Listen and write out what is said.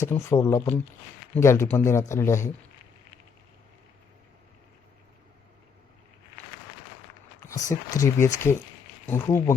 Second फ्लोअरला पण gallery पण देण्यात आलेली आहे. असे 3 BHK roof.